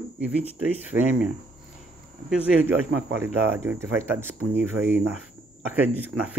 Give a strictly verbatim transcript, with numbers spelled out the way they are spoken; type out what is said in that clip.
E vinte e três fêmeas. Bezerro de ótima qualidade, onde vai estar disponível aí na, acredito que na